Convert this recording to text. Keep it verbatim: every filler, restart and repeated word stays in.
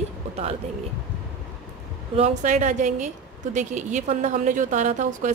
उतार देंगे। Wrong side आ जाएंगे तो देखिए ये फंदा हमने जो उतारा था उसको।